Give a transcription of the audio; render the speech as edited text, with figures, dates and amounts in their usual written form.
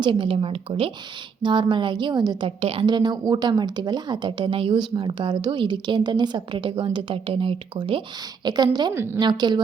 ಮೇಲೆ ಮಾಡ್ಕೊಳ್ಳಿ. ನಾರ್ಮಲಾಗಿ ಒಂದು ತಟ್ಟೆ, ಅಂದರೆ ನಾವು ಊಟ ಮಾಡ್ತೀವಲ್ಲ ಆ ತಟ್ಟೆನ ಯೂಸ್ ಮಾಡಬಾರ್ದು. ಇದಕ್ಕೆ ಅಂತಲೇ ಸಪ್ರೇಟಾಗಿ ಒಂದು ತಟ್ಟೆನ ಇಟ್ಕೊಳ್ಳಿ. ಯಾಕಂದರೆ ನಾವು.